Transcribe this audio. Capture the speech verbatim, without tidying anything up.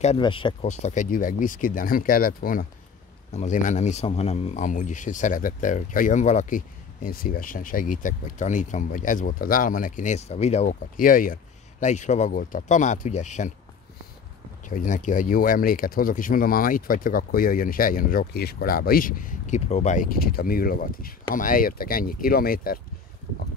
Kedvesek, hoztak egy üveg viszkit, de nem kellett volna. Nem azért, mert nem iszom, hanem amúgy is szeretettel, hogyha jön valaki, én szívesen segítek, vagy tanítom, vagy ez volt az álma, neki nézte a videókat, jöjjön. Le is lovagolta a Tamát ügyesen. Úgyhogy neki egy jó emléket hozok, és mondom, ha már itt vagytok, akkor jöjjön, és eljön a zsoki iskolába is, kipróbálj egy kicsit a műlovat is. Ha már eljöttek ennyi kilométert,